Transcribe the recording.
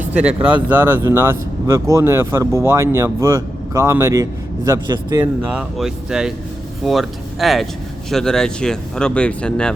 Майстер якраз зараз у нас виконує фарбування в камері запчастин на ось цей Ford Edge, що, до речі, робився не